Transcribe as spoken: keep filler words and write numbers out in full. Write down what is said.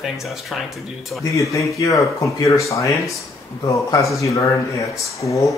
Things I was trying to do. To Did you think your computer science, the classes you learned at school,